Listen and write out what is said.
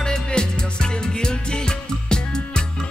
Bit, you're still guilty.